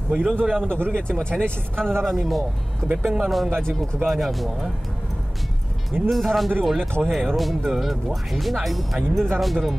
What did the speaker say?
뭐 이런 소리 하면 또 그러겠지. 뭐 제네시스 타는 사람이 뭐 그 몇백만 원 가지고 그거 하냐고. 있는 사람들이 원래 더해. 여러분들 뭐 알긴 알고, 있는 사람들은.